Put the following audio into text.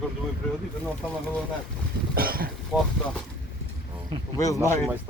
Думаю, пригодиться. Ну, а саме головне, паста. Ви знаєте.